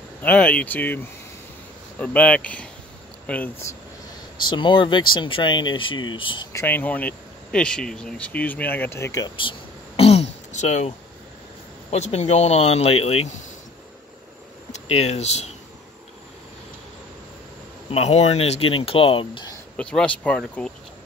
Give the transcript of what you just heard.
Alright, YouTube, we're back with some more Vixxen train issues, train horn issues, and excuse me, I got the hiccups. So, what's been going on lately is my horn is getting clogged with rust particles.